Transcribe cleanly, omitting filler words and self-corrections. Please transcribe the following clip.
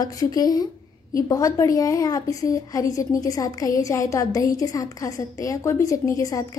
पक चुके हैं। ये बहुत बढ़िया है, आप इसे हरी चटनी के साथ खाइए, चाहे तो आप दही के साथ खा सकते हैं या कोई भी चटनी के साथ।